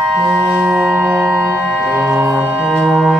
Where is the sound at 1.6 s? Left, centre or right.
Centre.